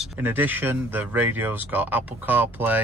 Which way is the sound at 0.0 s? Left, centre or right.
Centre.